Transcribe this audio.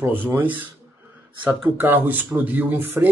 Explosões. Sabe que o carro explodiu em frente.